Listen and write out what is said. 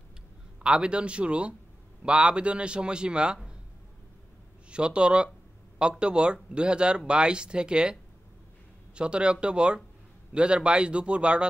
আবেদন শুরু বা আবেদনের সময়সীমা 17 অক্টোবর 2022 থেকে 17 অক্টোবর 2022 দুপুর 12টা।